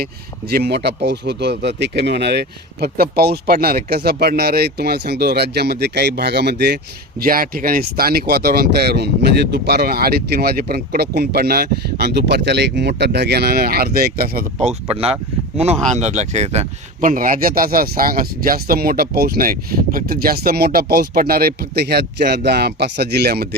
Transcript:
जे मोठा पाऊस होत होता ते कमी होणार आहे. फक्त पाऊस पडणार आहे. कसं पडणार आहे तुम्हाला सांगतो. राज्यामध्ये काही भागामध्ये ज्या ठिकाणी स्थानिक वातावरण तयार होऊन म्हणजे दुपार 2:30-3 वाजेपर्यंत कडक ऊन पडणार आणि दुपारच्याला एक मोठा ढग येणार, अर्धा एक तासाचा पाऊस पडणार, म्हणून हा अंदाज लक्षात घ्यायचा. पण राज्यात असा जास्त मोठा पाऊस नाही, फक्त जास्त मोठा पाऊस पडणार आहे फक्त ह्या 5-6 जिल्ह्यामध्ये.